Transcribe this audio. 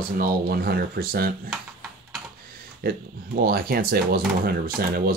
Wasn't all 100%. Well, I can't say it wasn't 100%. It